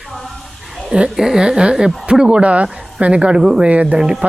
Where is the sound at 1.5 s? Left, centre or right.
Right.